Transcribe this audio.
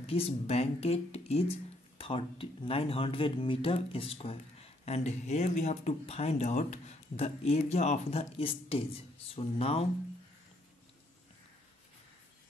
This banquet is 900 meter square, and here we have to find out the area of the stage. So now